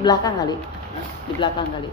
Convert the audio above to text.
Belakang kali. Di belakang kali.